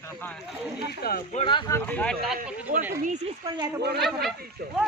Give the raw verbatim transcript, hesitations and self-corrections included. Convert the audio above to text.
ও একটু miss miss করে যায় তো।